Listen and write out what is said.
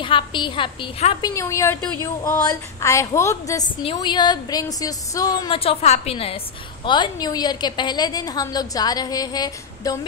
Happy happy happy new year to you all. I hope this new year brings you so much of happiness. और new year के पहले दिन हम लोग जा रहे हैं।